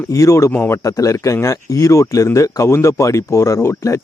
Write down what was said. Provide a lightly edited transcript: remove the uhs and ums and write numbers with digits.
ஈரோடு மாவட்டத்தில் இருக்கங்க. ஈரோட்டிலிருந்து கவுந்தப்பாடி போகிற ரோட்டில்.